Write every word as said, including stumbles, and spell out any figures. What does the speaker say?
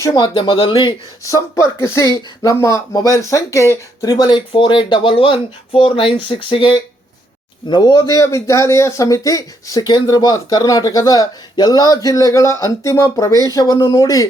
ಮಾಧ್ಯಮದಲ್ಲಿ ಸಂಪರ್ಕಿಸಿ. ನಮ್ಮ ಮೊಬೈಲ್ ಸಂಖ್ಯೆ triple eight four eight double one four nine ಸಿಕ್ಸ್ಗೆ. Navodaya Vidyalaya ಸಮಿತಿ, ಸಿಕಂದ್ರಾಬಾದ್, ಕರ್ನಾಟಕದ ಎಲ್ಲ ಜಿಲ್ಲೆಗಳ ಅಂತಿಮ ಪ್ರವೇಶವನ್ನು ನೋಡಿ.